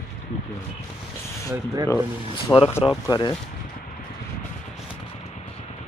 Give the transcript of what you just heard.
ٹھیک ہے۔ سارا خراب کر رہا ہے۔